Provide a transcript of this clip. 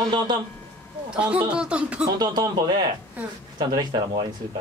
本当のトンポでちゃんとできたらもう終わりにするから。